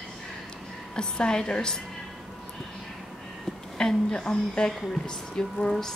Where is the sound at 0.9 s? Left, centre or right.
Centre.